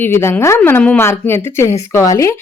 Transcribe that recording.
ఈ విధంగా మనము మార్కింగ్ అయితే చేసేసుకోవాలి.